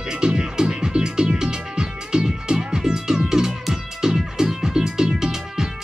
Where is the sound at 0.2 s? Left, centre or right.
Centre.